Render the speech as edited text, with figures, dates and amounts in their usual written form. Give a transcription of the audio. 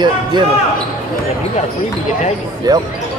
given. If you got a freebie, you take it. Yep.